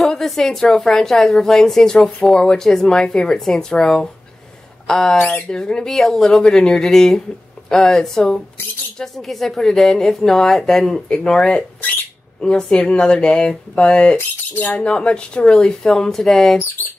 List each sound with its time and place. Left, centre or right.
0.0 s a woman's voice: centre
14.1 s speech: left
14.9 s a woman's voice: centre